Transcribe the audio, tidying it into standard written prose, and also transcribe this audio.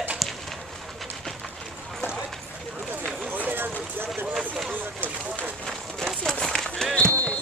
Gracias.